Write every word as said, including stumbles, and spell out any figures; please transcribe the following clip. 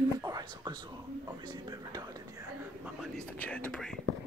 Alright, so because we're obviously a bit retarded, yeah, my man needs the chair to pray.